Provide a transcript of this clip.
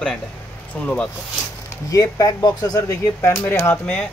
Brand है, सुन लो बात को। ये पैक बॉक्स है सर, देखिए पेन मेरे हाथ में है।